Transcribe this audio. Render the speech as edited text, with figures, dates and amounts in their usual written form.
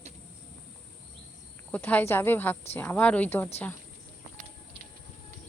কোথায় যাবে ভাবছে, আবার ওই দরজা।